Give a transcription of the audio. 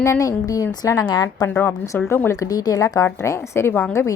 என்னென்ன இன்க்ரீடியன்ஸ்லாம் நாங்கள் ஆட் பண்ணுறோம் அப்படின்னு சொல்லிட்டு உங்களுக்கு டீட்டெயிலாக காட்டுறேன். சரி வாங்க.